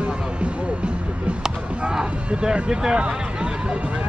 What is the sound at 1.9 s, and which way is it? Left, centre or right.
Speech, centre.